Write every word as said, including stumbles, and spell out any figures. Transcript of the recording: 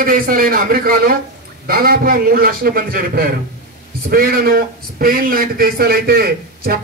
దేశాలైన అమెరికాలో దాదాపుగా మూడు లక్షల మంది చనిపోయారు. స్వీడను, స్పెయిన్ లాంటి దేశాలైతే.